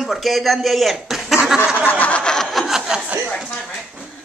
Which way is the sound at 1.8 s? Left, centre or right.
Left.